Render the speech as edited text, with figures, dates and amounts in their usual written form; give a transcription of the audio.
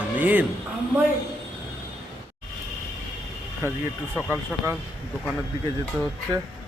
আমিন। আজকে একটু সকাল সকাল দোকানের দিকে যেতে হচ্ছে।